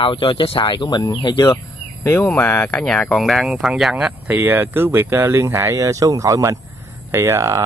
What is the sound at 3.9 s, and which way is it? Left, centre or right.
Speech, centre.